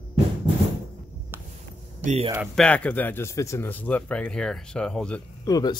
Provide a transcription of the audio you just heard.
The back of that just fits in this lip right here, so it holds it a little bit